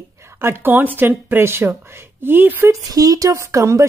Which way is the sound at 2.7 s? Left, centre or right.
Right.